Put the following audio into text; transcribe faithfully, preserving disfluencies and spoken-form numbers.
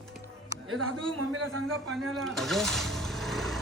ए दादू, मम्मीला सांगा पाण्याला.